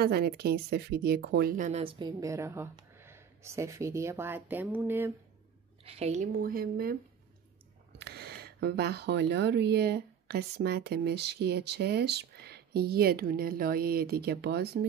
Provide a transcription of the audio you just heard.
نزنید که این سفیدی کلا از بین بره ها، سفیدیه باید بمونه، خیلی مهمه. و حالا روی قسمت مشکی چشم یه دونه لایه دیگه باز.